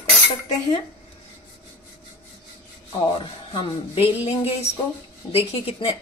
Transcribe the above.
कर सकते हैं और हम बेल लेंगे इसको। देखिए कितने